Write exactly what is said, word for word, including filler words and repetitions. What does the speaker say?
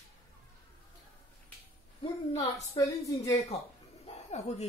ꯃꯨꯟꯅ ꯁ꯭ꯄꯦꯂꯤꯡꯁꯤꯡꯁꯦ ꯀꯣ ꯑꯩꯈꯣꯏꯒꯤ।